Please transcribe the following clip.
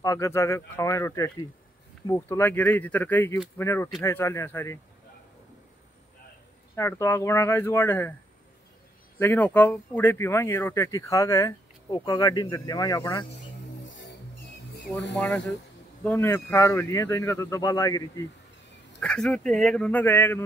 आगे जाके खावां रोटी राटी। भूख तो लग रही थी तड़के की, बिना रोटी खाए चाल रहे हैं सारे। यार तो आग बना का जुगाड़ है, लेकिन होका उड़े पीवांगे, रोटी राटी खा गए, होका गाड़ी में धर लेवांगे अपना। और माणस दोनों ही फरार हो लिए, तो इनका तो दबा लाग रही थी। कसूते एक नून गए, एक नून।